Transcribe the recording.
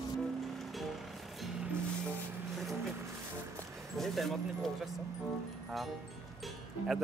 Det irriterer meg at den ikke holder seg sånn. Ja. Jeg